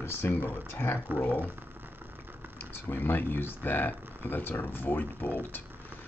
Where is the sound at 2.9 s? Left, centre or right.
Left.